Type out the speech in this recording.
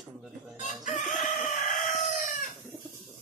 সুন্দরী পায়রা আছে।